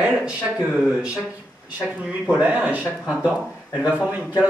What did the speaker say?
Elle, chaque nuit polaire et chaque printemps, elle va former une calotte.